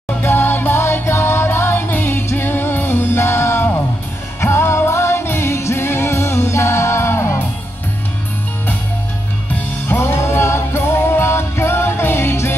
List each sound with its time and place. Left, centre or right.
0.2 s music: left
9.9 s music: left